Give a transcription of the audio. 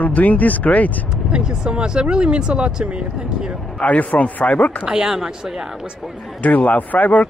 Doing this great. Thank you so much. That really means a lot to me. Thank you. Are you from Freiburg? I am actually, yeah. I was born here. Do you love Freiburg?